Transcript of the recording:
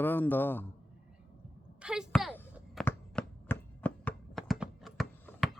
잘한다. 8살.